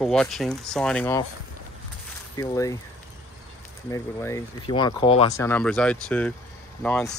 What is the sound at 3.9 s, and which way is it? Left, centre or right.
Speech, centre.